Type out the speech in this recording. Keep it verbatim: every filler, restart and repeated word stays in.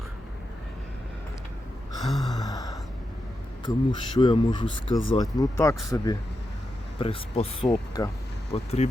Тому що я можу сказати? Ну, так собі приспособка. Потрібно.